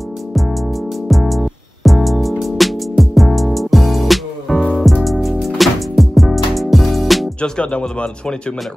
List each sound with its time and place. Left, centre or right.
0.3 s music: centre
7.4 s speech: centre